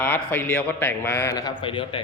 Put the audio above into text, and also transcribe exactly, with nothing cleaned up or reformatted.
ไฟเลี้ยวก็แต่งมานะครับ ไฟเลี้ยวแต่ง